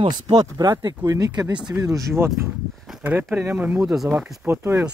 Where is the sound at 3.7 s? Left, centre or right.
Centre.